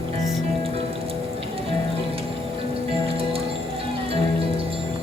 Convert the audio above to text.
(no speech)